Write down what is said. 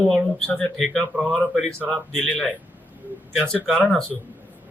वाळू उपसाचा ठेका प्रवरा परिसरात दिलेला आहे. त्याचं कारण असं.